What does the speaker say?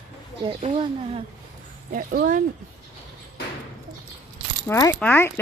ยายอ้วนนะคะ ยายอ้วน ไว้ไว้